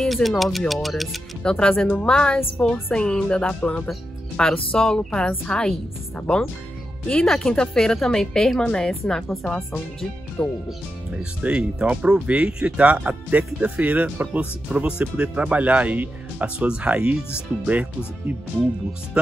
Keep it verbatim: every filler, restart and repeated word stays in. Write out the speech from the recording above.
dezenove horas. Então, trazendo mais força ainda da planta para o solo, para as raízes, tá bom? E na quinta-feira também permanece na constelação de Touro. É isso daí. Então aproveite, tá? Até quinta-feira para você, para você poder trabalhar aí as suas raízes, tubérculos e bulbos.